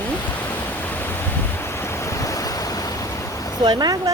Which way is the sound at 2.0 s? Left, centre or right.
Left.